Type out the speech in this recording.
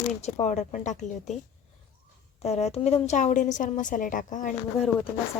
मिरची पावडर पण टाकली होती. तर तुम्ही तुमच्या आवडीनुसार मसाले टाका आणि घरगुती मसाले.